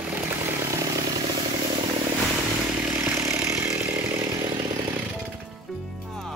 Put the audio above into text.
(no speech)